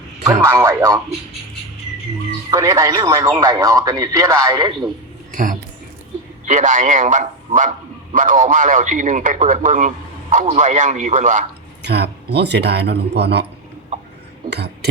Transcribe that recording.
เพิ่นบังไว้เอา เพิ่นเฮ็ดให้ลืมให้หลงได้เอา แต่นี่เสียดายเด้ทีนี้ ครับ เสียดายแฮง บัดออกมาแล้ว 41 ไปเปิดเบิ่ง คูณไว้อย่างดีเพิ่นว่า ครับ โอ้ เสียดายเนาะหลวงพ่อเนาะ ครับ